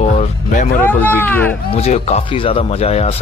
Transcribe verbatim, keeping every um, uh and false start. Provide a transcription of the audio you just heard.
और memorable video, मुझे काफ़ी ज़्यादा मज़ा आया।